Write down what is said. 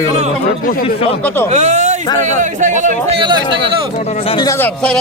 কত? 3000।